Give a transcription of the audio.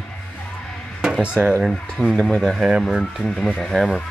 I sat there and tinged them with a hammer and tinged them with a hammer.